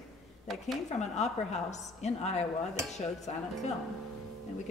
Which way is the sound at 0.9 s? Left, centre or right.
Centre.